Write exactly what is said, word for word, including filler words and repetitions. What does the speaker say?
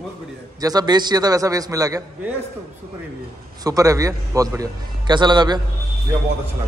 बहुत बढ़िया है। जैसा बेस चाहिए था वैसा बेस मिला क्या? बेस तो सुपर हैवी है। सुपर हैवी है, बहुत बढ़िया। कैसा लगा भैया? भैया बहुत अच्छा लगा।